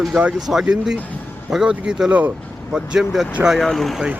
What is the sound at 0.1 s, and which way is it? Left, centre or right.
Speech, centre.